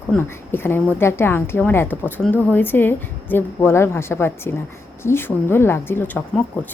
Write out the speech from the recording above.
না, এখানের মধ্যে একটা আংটি আমার এত পছন্দ হয়েছে যে বলার ভাষা পাচ্ছি না, কি সুন্দর লাগছিল, চকমক করছে।